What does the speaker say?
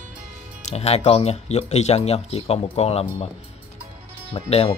Hai con nha, y chang nhau, chỉ còn một con là mặt đen, một.